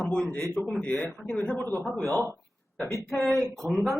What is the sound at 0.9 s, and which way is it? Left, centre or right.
Speech, centre.